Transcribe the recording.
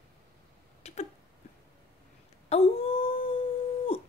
Cepet. Au.